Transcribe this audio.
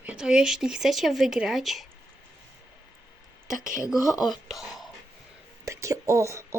To jeśli chcecie wygrać takiego oto, takie o.